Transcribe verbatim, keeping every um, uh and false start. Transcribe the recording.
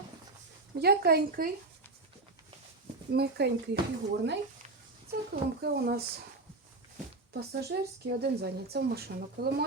М'якенький, м'якенький фігурний. Це килимки у нас пасажирські, один задній. Це в машину килимок.